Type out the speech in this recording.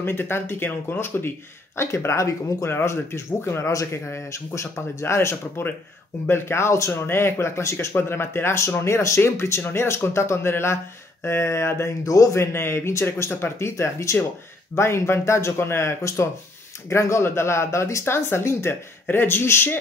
Tanti che non conosco, di anche bravi comunque nella rosa del PSV, che è una rosa che comunque sa palleggiare, sa proporre un bel calcio, non è quella classica squadra materasso, non era semplice, non era scontato andare là ad Eindhoven e vincere questa partita. Dicevo, va in vantaggio con questo gran gol dalla distanza, l'Inter reagisce.